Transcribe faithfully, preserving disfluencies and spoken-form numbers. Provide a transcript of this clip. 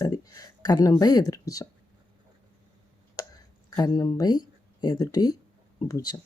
అది కర్ణం బై ఎదుటి భుజం, కర్ణం బై ఎదుటి భుజం.